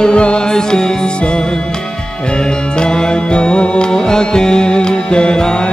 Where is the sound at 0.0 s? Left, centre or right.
Left.